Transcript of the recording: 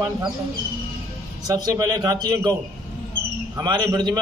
खाता है। सबसे पहले खाती है गौ। हमारे ब्रज में।